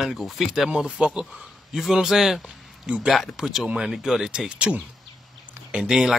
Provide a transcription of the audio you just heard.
To go fix that motherfucker. You feel what I'm saying? You got to put your money together. It takes two. And then, like